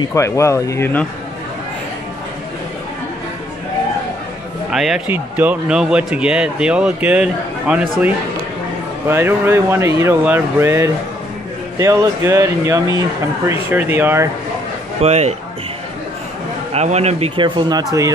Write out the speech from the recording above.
Quite well, you know. I actually don't know what to get. They all look good, honestly, but I don't really want to eat a lot of bread. They all look good and yummy. I'm pretty sure they are, but I want to be careful not to eat.